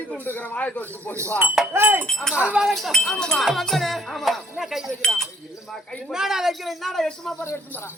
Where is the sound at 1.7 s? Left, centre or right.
Right.